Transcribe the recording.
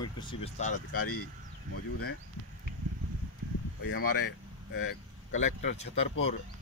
कृषि विस्तार अधिकारी मौजूद हैं। ये हमारे कलेक्टर छतरपुर।